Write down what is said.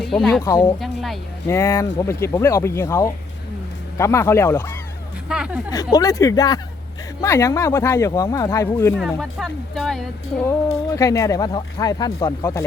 ผมหิวเขาว จังไร แมนผมไปกินผมเลยออกไปกินเขา กลับมาเขาแล้วเหรอ ผมเลยถึกด่ามาอย่างมาบ่ทายเจ้าของมาทายผู้อื่นมานะ ว่าท่านจ้อยว่า โอ้ยใครแน่ได้มาทายท่านตอนเขาแถล